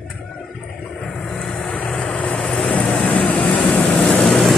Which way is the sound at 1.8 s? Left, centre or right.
Centre.